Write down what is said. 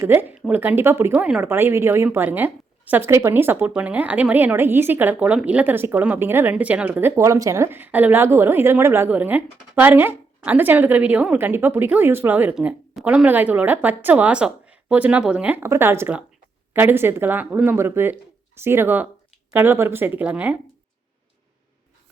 இருக்குது. உங்களுக்கு கண்டிப்பாக பிடிக்கும். என்னோட பழைய வீடியோவையும் பாருங்கள். சப்ஸ்கிரைப் பண்ணி சப்போர்ட் பண்ணுங்கள். அதே மாதிரி என்னோட ஈஸி கலர் கோலம், இல்லத்தரசி கோலம் அப்படிங்கிற ரெண்டு சேனல் இருக்குது. கோலம் சேனல், அதில் விலாகு வரும். இதில் கூட விலாகு வருங்க, பாருங்கள். அந்த சேனல் இருக்கிற வீடியோவும் உங்களுக்கு கண்டிப்பாக பிடிக்கும், யூஸ்ஃபுல்லாகவும் இருக்குங்க. குழம்பு மிளகாய் தூளோட பச்சை வாசம் போச்சுன்னா போதுங்க. அப்புறம் தாளிச்சுக்கலாம். கடுகு சேர்த்துக்கலாம், உளுந்தம்பருப்பு, சீரகம், கடலைப்பருப்பு சேர்த்துக்கலாங்க.